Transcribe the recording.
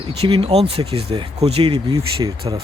2018'de Kocaeli Büyükşehir tarafından